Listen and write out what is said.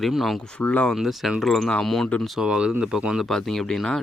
நமக்கு ஃபுல்லாக வந்து சென்ட்ரல் வந்து அமௌண்ட்டுன்னு ஷோ ஆகுது. இந்த பக்கம் வந்து பார்த்தீங்க அப்படின்னா.